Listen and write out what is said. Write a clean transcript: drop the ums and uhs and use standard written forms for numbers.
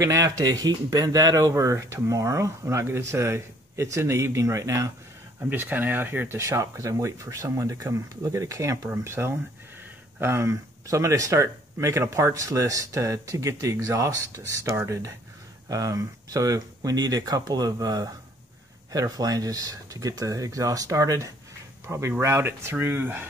Gonna have to heat and bend that over tomorrow. I'm not gonna. It's in the evening right now. I'm just kind of out here at the shop because I'm waiting for someone to come look at a camper I'm selling. So I'm gonna start making a parts list to get the exhaust started. So we need a couple of header flanges to get the exhaust started. Probably route it through.